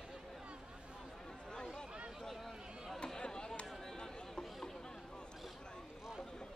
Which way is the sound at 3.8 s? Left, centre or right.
Centre.